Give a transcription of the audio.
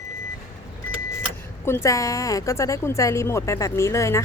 กุญแจก็จะได้กุญแจรีโมทไปแบบนี้เลยนะ